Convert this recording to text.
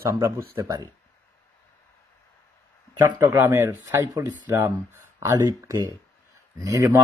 আমরা বুঝতে পারি। চট্টগ্রামের সাইফুল ইসলাম আলিফকে নির্মম।